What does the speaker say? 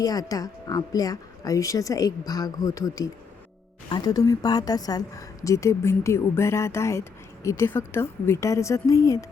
आता आपल्या आयुष्याचा एक भाग होत होती. आता तुम्ही पाहत असाल, जिथे भिंती उभ्या राहत आहेत, इथे फक्त विटा रचत नाही आहेत.